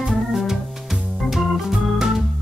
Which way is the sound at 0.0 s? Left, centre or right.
Centre.